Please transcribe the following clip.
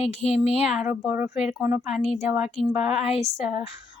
ঘেমে আরও বরফের কোনো পানি দেওয়া কিংবা আইস।